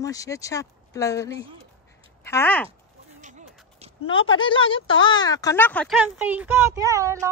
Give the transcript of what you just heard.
Mua xía chắp lờ đi hả? Nó phải đây lo nhá to à, còn nó khỏi chân kinh có thế.